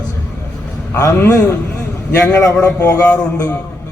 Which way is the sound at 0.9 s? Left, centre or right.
Left.